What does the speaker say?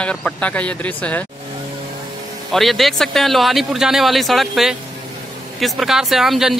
नगर पटना का ये दृश्य है। और ये देख सकते हैं लोहानीपुर जाने वाली सड़क पे किस प्रकार से आम जन